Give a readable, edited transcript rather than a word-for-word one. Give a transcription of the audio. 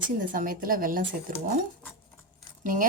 இந்த சமயத்தில் வெல்லம் சேர்த்துருவோம். நீங்கள்